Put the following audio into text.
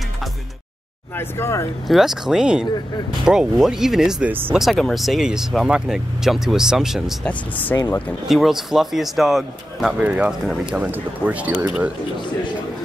Nice car. Dude, that's clean. Bro, what even is this? Looks like a Mercedes, but I'm not going to jump to assumptions. That's insane looking. The world's fluffiest dog. Not very often that we come into the Porsche dealer, but.